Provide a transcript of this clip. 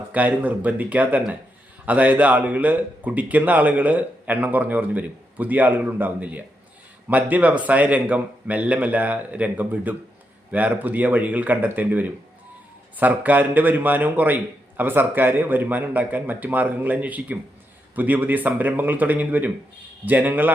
സർക്കാർ നിർബന്ധിക്കാതെ തന്നെ, അതായത് ആളുകൾ കുടിക്കുന്ന ആളുകൾ എണ്ണം കുറഞ്ഞു കുറഞ്ഞു വരും, പുതിയ ആളുകൾ ഉണ്ടാവുന്നില്ല. മദ്യവ്യവസായ രംഗം മെല്ലെ മെല്ലെ രംഗം വിടും, വേറെ പുതിയ വഴികൾ കണ്ടെത്തേണ്ടി വരും. സർക്കാരിന്റെ വരുമാനവും കുറയും. അപ്പോൾ സർക്കാർ വരുമാനം ഉണ്ടാക്കാൻ മറ്റു മാർഗങ്ങൾ അന്വേഷിക്കും, പുതിയ പുതിയ സംരംഭങ്ങൾ തുടങ്ങി വരും. ജനങ്ങൾ.